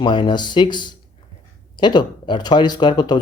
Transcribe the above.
Minus 6, তাই তো? আর 6 square করতে হবে।